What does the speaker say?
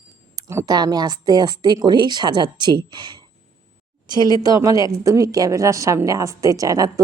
তা আমি আস্তে আস্তে করেই সাজাচ্ছি। ছেলে তো আমার একদমই ক্যামেরার সামনে আসতে চায় না।